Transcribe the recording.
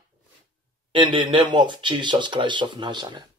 In the name of Jesus Christ of Nazareth.